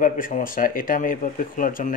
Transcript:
সমস্যা, এটা আমি এফআরপি খোলার জন্য।